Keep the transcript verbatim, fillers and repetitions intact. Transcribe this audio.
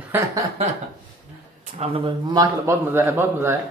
आपने माशाल्लाह बहुत मजा आया, बहुत मजा आया।